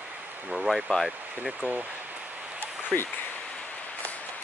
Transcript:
And we're right by Pinnacle Creek.